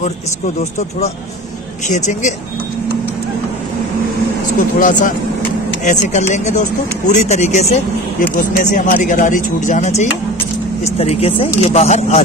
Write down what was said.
और इसको दोस्तों थोड़ा खींचेंगे, इसको थोड़ा सा ऐसे कर लेंगे दोस्तों, पूरी तरीके से ये बुश में से हमारी गरारी छूट जाना चाहिए। इस तरीके से ये बाहर आ।